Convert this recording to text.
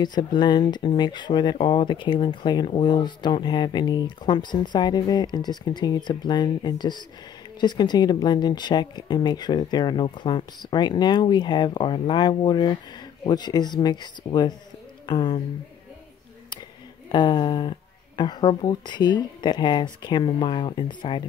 To blend and make sure that all the kaolin clay and oils don't have any clumps inside of it, and just continue to blend and just continue to blend and check and make sure that there are no clumps. Right now we have our lye water, which is mixed with a herbal tea that has chamomile inside.